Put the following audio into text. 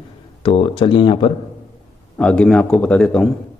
तो चलिए यहाँ पर आगे मैं आपको बता देता हूँ।